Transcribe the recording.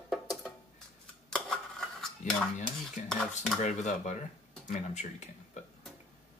Yum, yum. You can't have some bread without butter. I mean, I'm sure you can, but.